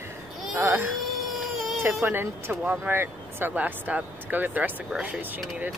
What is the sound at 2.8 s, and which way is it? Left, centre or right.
Speech, right.